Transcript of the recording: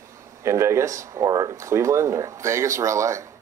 In Vegas or Cleveland? Or? Vegas or LA.